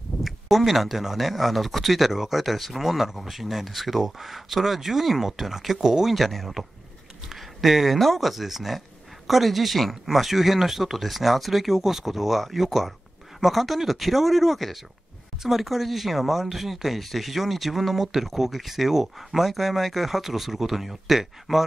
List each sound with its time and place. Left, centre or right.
0.2 s speech: centre
6.1 s speech: centre
7.3 s a sound: centre
8.0 s speech: centre